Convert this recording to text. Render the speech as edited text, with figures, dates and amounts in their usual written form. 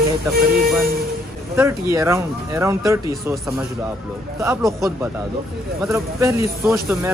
है तकरीबन 30, अराउंड 30 सो समझ लो आप लोग। तो आप लोग खुद बता दो, मतलब पहली सोच तो मेरा।